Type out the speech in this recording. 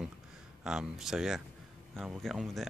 So yeah, we'll get on with it.